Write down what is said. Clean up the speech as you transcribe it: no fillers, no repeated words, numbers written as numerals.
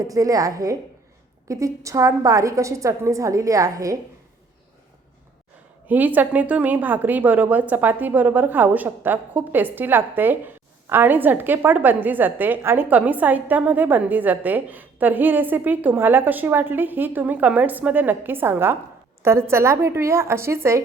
घेतलेले आहे. किती छान बारीक अशी चटणी झालेली आहे. ही चटणी तुम्ही भाकरीबरोबर, चपातीबरोबर खाऊ शकता. खूप टेस्टी लागते आणि झटकेपट बनली जाते आणि कमी साहित्यामध्ये बनली जाते. तर ही रेसिपी तुम्हाला कशी वाटली ही तुम्ही कमेंट्समध्ये नक्की सांगा. तर चला भेटूया अशीच एक.